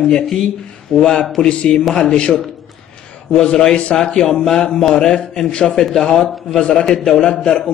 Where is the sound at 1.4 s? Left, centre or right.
Left.